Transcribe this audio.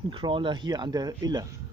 Crawler hier an der Iller.